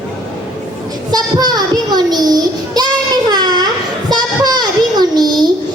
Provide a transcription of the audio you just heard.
Support พี่คนนี้ได้ไหมคะ Support พี่คนนี้